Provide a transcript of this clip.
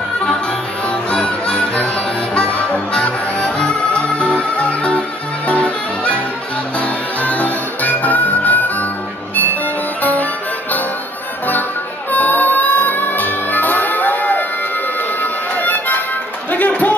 Thank you.